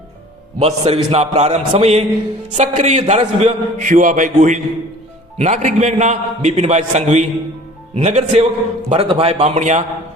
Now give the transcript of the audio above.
બસ સર્વિસના પ્રારંભ સમયે સક્રિય ધારાસભ્ય શિવાભાઈ ગોહિલ, નાગરિક બેંકના બિપિનભાઈ સંઘવી, નગરસેવક ભરતભાઈ બામણિયા.